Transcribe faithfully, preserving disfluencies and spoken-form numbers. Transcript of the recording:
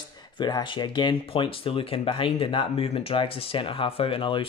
Furuhashi again points to look in behind, and that movement drags the centre half out and allows